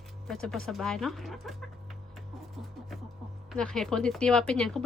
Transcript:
เดี๋ยวจะบ่สบายเนาะ นะ เหตุผลที่ตีว่าเป็นหยังคือ